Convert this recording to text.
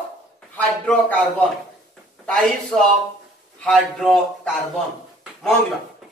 Hydrocarbon, types of hydrocarbon মন দিবা।